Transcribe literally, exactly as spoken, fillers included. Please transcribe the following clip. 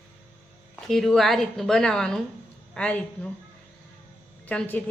ખીરું આ રીતનું બનાવવાનું, આ રીતનું ચમચીથી.